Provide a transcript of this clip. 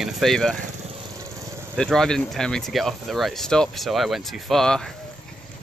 In a favour. The driver didn't tell me to get off at the right stop, so I went too far.